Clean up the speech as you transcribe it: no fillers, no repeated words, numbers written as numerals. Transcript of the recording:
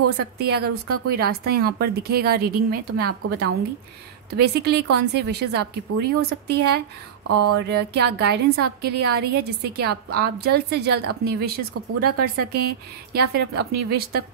हो सकती है। अगर उसका कोई रास्ता यहाँ पर दिखेगा रीडिंग में तो मैं आपको बताऊंगी। तो बेसिकली कौन से विशेज़ आपकी पूरी हो सकती है और क्या गाइडेंस आपके लिए आ रही है जिससे कि आप जल्द से जल्द अपनी विशेज़ को पूरा कर सकें या फिर अपनी विश तक।